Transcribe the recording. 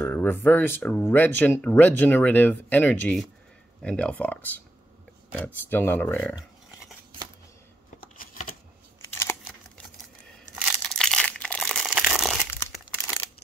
Reverse Regenerative Energy, and Delphox. That's still not a rare.